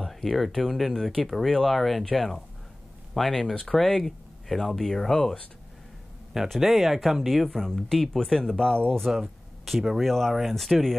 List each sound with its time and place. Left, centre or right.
0.0 s speech: centre
6.5 s speech: centre
8.4 s speech: centre
9.7 s speech: centre